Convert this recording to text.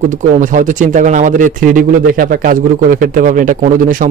হয়তো চিন্তা করেন আমাদের এই 3D গুলো দেখে আপনার কাজগুলো করে ফেলতে পারবেন, এটা কোনোদিনও সম্ভব।